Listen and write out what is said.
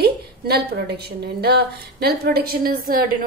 Null production, and the null production is denoted.